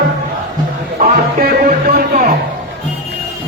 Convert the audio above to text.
আজকে পর্যন্ত।